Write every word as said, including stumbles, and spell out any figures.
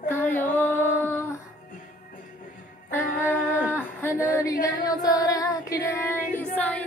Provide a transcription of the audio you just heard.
たよ。ああ、花火が夜空きれいに咲い。